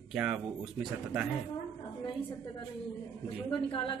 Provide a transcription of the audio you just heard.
क्या वो उसमें सत्यता है? नहीं, सत्यता नहीं है। जी। उनको निकाला।